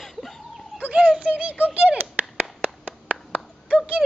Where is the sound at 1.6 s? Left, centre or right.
Right.